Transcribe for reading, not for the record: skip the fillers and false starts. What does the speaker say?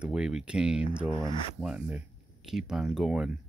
The way we came, though I'm wanting to keep on going.